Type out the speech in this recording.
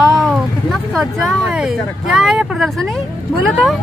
कितना सजा है, क्या है ये प्रदर्शनी बोलो तो।